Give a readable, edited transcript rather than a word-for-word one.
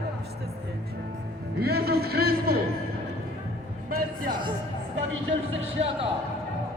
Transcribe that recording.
Jezus Chrystus, Mesjasz, Zbawiciel Wszechświata.